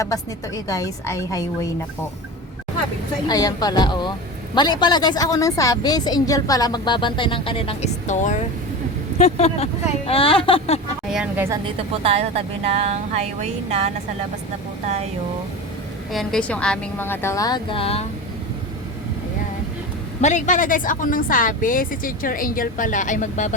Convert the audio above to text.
Labas nito eh guys ay highway na po. Sabi ko sa iyo. Ayan pala oh. Mali pala guys ako nang sabi. Si Angel pala magbabantay ng kanilang store. Ayan guys, andito po tayo tabi ng highway na. Nasa labas na po tayo. Ayan guys, yung aming mga dalaga. Ayan. Mali pala guys ako nang sabi. Si Teacher Angel pala ay magbabantay.